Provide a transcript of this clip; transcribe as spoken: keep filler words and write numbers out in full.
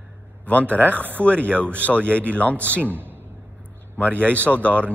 Want reg voor jou sal jy die land sien, maar jy sal daar